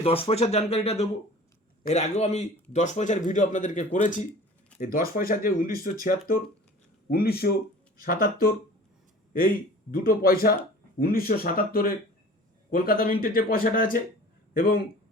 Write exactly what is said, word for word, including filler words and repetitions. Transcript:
দশ পয়সার জানকারিটা দেবো। এর আগেও আমি দশ পয়সার ভিডিও আপনাদেরকে করেছি। এই দশ পয়সার যে উনিশশো ছিয়াত্তর, উনিশশো সাতাত্তর, এই দুটো পয়সা, উনিশশো সাতাত্তরের কলকাতা মিন্টের যে পয়সাটা আছে এবং